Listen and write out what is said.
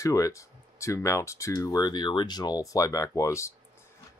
To it to mount to where the original flyback was.